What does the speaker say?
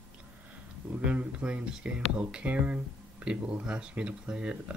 We're going to be playing this game called Karen. People asked me to play it.